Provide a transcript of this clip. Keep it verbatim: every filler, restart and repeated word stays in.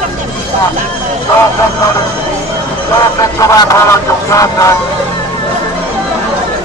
Gyorsan, gyorsan tovább haladjunk, gyorsan!